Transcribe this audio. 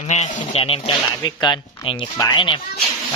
Ha, xin chào anh em trở lại với kênh hàng Nhật Bãi anh em.